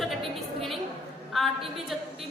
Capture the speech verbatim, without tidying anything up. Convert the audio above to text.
કે TB screening. આ TB.